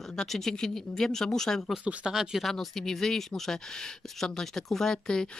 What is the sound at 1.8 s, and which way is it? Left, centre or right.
Speech, right.